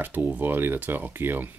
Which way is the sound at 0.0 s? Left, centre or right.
Right.